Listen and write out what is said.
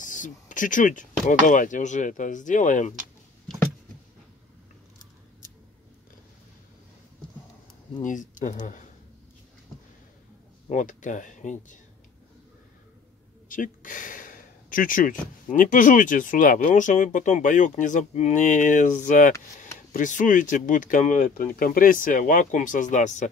Чуть-чуть. Вот давайте уже это сделаем. Не, ага. Вот такая, видите. Чик. Чуть-чуть. Не пыжуйте сюда, потому что вы потом боек не запрессуете, будет компрессия, вакуум создастся.